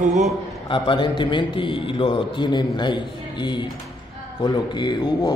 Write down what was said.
Hugo, aparentemente, y lo tienen ahí. Y con lo que hubo.